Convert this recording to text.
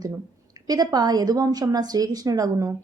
పిదప యదువంశమున శ్రీకృష్ణుడగును.